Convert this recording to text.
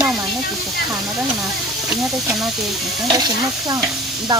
Mas nej tsis xav qha no tab sis mas kuv nyob teb chaws no ces tseem ceeb tab sis muaj kheej ntau.